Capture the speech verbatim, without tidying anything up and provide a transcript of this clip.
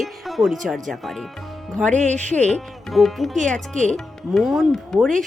পরিচর্যা করে। ঘরে এসে গপুকে আজকে মন ভরে।